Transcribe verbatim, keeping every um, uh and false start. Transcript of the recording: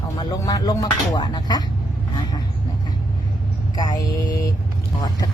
เอามาลงมาลงมาขั่วนะคะอ่าค่ะนะคะ ไก่ ทอด